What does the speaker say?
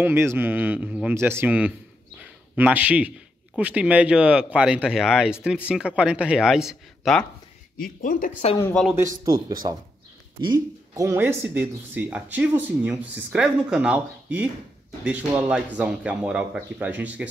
Mesmo, vamos dizer assim, um nashi, custa em média R$ 40, 35 a R$ 40, tá? E quanto é que sai um valor desse tudo, pessoal? E com esse dedo você ativa o sininho, se inscreve no canal e deixa o likezão, que é a moral para aqui pra gente, que é